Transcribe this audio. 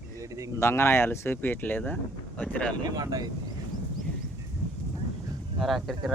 దొంగనాయాలు చూపించట్లేదు వజ్రాలు. రా.